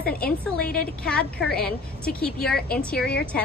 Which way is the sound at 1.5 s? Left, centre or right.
Left.